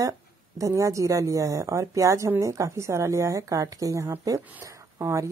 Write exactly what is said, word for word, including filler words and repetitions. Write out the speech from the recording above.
धनिया जीरा लिया है और प्याज हमने काफ़ी सारा लिया है काट के यहाँ पे। और।